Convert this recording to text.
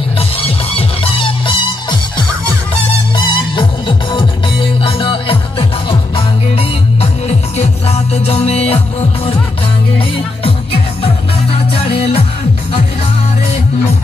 (no speech)